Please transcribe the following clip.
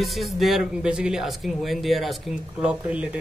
This is they are basically asking when they are asking clock related.